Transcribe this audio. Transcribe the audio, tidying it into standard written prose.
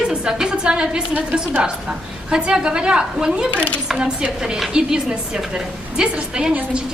Бизнеса, а где социальная ответственность государства? Хотя, говоря о неправительственном секторе и бизнес-секторе, здесь расстояние значительно.